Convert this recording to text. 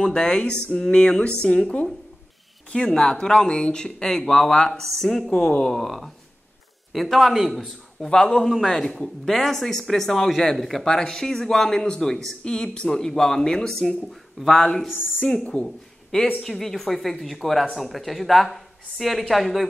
10 menos 5, que naturalmente é igual a 5. Então, amigos, o valor numérico dessa expressão algébrica para x igual a menos 2 e y igual a menos 5 vale 5. Este vídeo foi feito de coração para te ajudar. Se ele te ajudou e